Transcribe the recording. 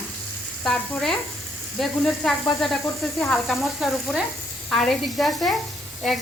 তারপরে বেগুনের শাক ভাজাটা করতেছি হালকা মশলার উপরে। আর এদিক দিয়ে আছে এক।